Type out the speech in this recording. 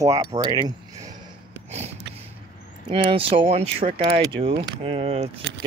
Cooperating. And so one trick I do to